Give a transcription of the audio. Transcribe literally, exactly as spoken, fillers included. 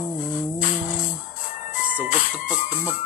So what the fuck the mother?